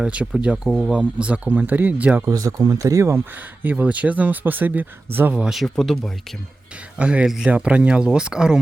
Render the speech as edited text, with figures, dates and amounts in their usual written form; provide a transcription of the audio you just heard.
Чи подякував вам за коментарі. Дякую за коментарі вам і величезному спасибі за ваші вподобайки. Гель для прання Лоск.